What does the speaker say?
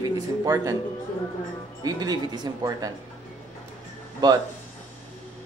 It is important. We believe it is important. But